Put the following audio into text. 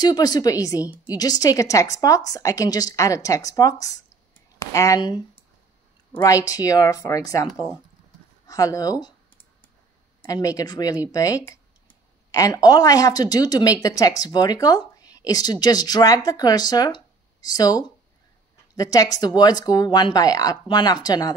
Super, super easy. You just take a text box. I can just add a text box and write here, for example, hello, and make it really big. And all I have to do to make the text vertical is to just drag the cursor so the text, the words go one by one after another.